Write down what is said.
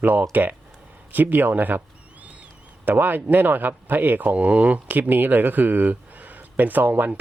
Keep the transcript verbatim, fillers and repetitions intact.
รอแกะ คลิปเดียวนะครับ แต่ว่าแน่นอนครับพระเอกของคลิปนี้เลยก็คือ เป็นซองวัน